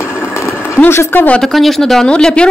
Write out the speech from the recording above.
Ну, жестковато, конечно, да, но для первого